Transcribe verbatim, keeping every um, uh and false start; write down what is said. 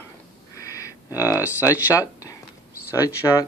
Uh, side shot, side shot.